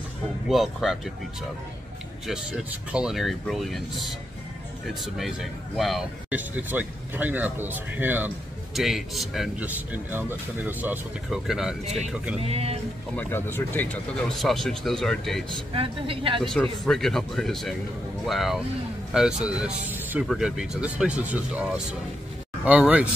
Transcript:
Well-crafted pizza. Just, it's culinary brilliance. It's amazing. Wow. It's like pineapples, ham, dates, and just and that tomato sauce with the coconut. It's got coconut. Man. Oh my God, those are dates. I thought that was sausage. Those are dates. Yeah, those are freaking amazing. Wow. That is a super good pizza. This place is just awesome. All right.